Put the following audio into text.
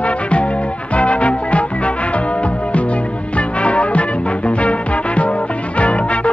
(no speech)